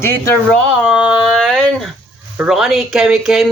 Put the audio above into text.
Tito Ron! Ronnie Kemi.